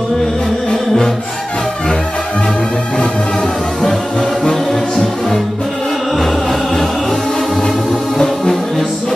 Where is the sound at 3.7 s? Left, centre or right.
Centre.